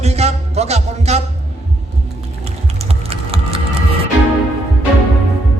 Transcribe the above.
นี้ครับ ขอกราบขอบคุณครับ